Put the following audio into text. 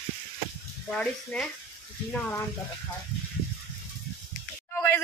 बारिश ने जीना हराम कर रखा है। तो गाइस।